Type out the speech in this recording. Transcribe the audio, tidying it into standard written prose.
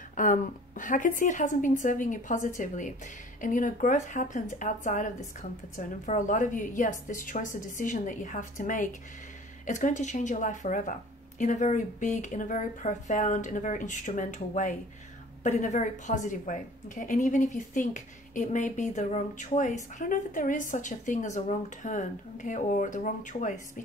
I can see it hasn't been serving you positively. And, you know, growth happens outside of this comfort zone. And for a lot of you, yes, this choice or decision that you have to make, it's going to change your life forever in a very big, in a very profound, in a very instrumental way, but in a very positive way, okay? And even if you think it may be the wrong choice, I don't know that there is such a thing as a wrong turn, okay, or the wrong choice.